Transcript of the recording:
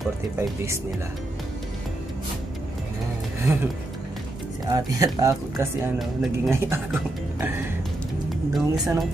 45 days nila. Si ate natakot kasi ano, nagingay ako. Dungis anong.